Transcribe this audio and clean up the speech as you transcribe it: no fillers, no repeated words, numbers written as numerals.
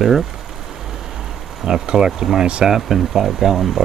Syrup. I've collected my sap in 5-gallon buckets.